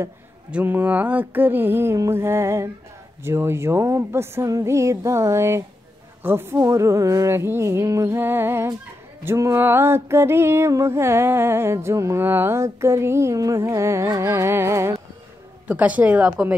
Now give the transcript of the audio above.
जुम्मा करीम है, जो यूं पसंदीदा है गफूर रहीम है। जुम्मा करीम है, जुम्मा करीम है। तो कैसे लगा आपको?